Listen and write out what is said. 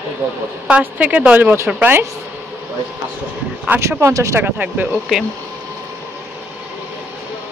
5 থেকে 10 বছর। প্রাইস 850 টাকা থাকবে। ওকে।